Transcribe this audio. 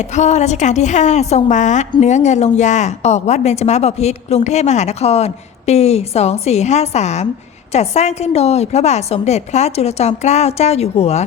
พ่อรัชกาลที่ 5 ทรงม้า เนื้อเงินลงยา ออกวัดเบญจมบพิตรกรุงเทพมหานคร ปี 2453 จัดสร้างขึ้นโดยพระบาทสมเด็จพระจุลจอมเกล้าเจ้าอยู่หัว